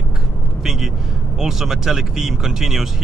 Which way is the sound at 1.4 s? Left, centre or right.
Centre.